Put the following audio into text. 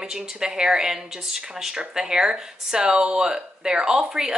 To the hair and just kind of strip the hair. So they're all free.